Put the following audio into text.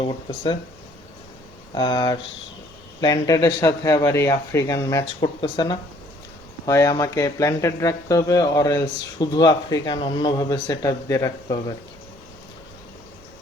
করতেছে। আর প্ল্যান্টেডের সাথে আবার এই আফ্রিকান ম্যাচ করতেছে না। হয় আমাকে প্ল্যান্টেড রাখতে হবে, অর এলস শুধু আফ্রিকান অন্যভাবে সেট আপ দিয়ে রাখতে হবে আর কি।